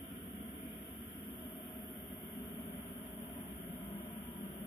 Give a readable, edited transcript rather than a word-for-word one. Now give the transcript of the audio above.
(no speech)